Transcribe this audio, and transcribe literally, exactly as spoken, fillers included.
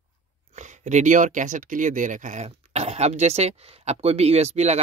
Radio और cassette के लिए दे रखा है। अब जैसे आप कोई भी U S B लगा।